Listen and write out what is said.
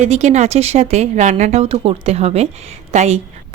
এদিকে নাচের সাথে রান্নাটাও তো করতে হবে, তাই।